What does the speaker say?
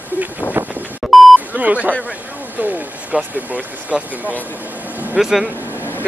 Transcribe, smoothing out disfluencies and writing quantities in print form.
Look at my hair right now, though. It's disgusting, bro. It's disgusting, bro. Listen.